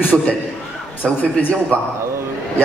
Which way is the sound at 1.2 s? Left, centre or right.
Left.